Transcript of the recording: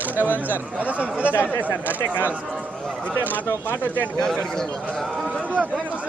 Sir, అట్టే sir, అట్టే car ఇటే మాతో పాటు వచ్చేయండి కారు కాడికి.